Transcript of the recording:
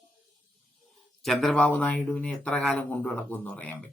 ചന്ദ്രബാബു നായിഡുവിനെ എത്ര കാലം കൊണ്ടു നടക്കുമെന്ന് പറയാൻ പറ്റും.